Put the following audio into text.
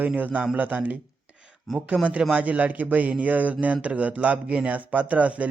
बहीण योजना अंमलात आणली. मुख्यमंत्री माझी लाडकी बहीण या योजनेअंतर्गत लाभ घेण्यास पात्र असलेल्या.